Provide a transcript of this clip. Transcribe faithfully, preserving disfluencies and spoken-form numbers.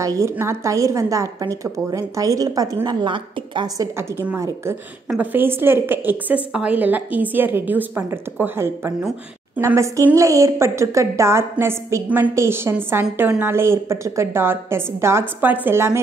தயிர், நான் தயிர் வந்து ஆட் பண்ணிக்க போகிறேன். தயிரில் பார்த்திங்கன்னா லாக்டிக் ஆசிட் அதிகமாக இருக்குது. நம்ம ஃபேஸில் இருக்க எக்ஸஸ் ஆயில் எல்லாம் ஈஸியாக ரெடியூஸ் பண்ணுறதுக்கும் ஹெல்ப் பண்ணும். நம்ம ஸ்கின்ல ஏற்பட்டிருக்க darkness, pigmentation, சன்டர்னால் ஏற்பட்டிருக்க darkness, dark spots எல்லாமே.